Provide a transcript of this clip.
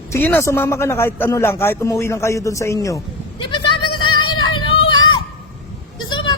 Sige na, sumama ka na kahit ano lang, kahit umuwi lang kayo doon sa inyo. Di ba sabi ko sa'yo, ayun na uuwi? Gusto mo ba?